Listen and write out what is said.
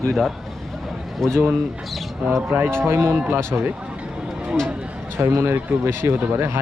দুই দাঁত, ওজন প্রায় 6 মণ প্লাস হবে, 6 মণের একটু বেশি হতে পারে।